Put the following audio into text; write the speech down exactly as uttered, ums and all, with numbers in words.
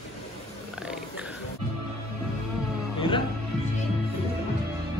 Like,